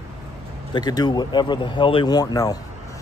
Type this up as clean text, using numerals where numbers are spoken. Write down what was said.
They could do whatever the hell they want now.